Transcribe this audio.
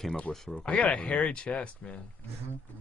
Came up with real quick. I got a hairy chest, man.